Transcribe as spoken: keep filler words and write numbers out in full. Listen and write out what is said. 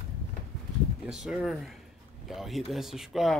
Yes, sir. Y'all hit that subscribe.